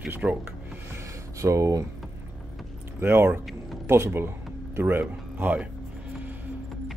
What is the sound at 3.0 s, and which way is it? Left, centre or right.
Speech, right.